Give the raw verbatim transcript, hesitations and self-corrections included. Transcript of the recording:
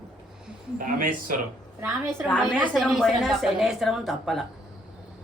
రామేశ్వరం. రామేశ్వరం. రామేశ్వరం పోయినా శనేశ్వరం తప్పల.